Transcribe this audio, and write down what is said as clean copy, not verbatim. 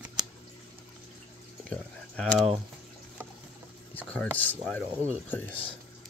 Got Al. These cards slide all over the place.